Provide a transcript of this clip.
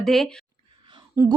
मध्ये.